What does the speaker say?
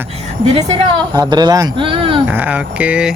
Dire sir oh. Adre lang. Ah, okay.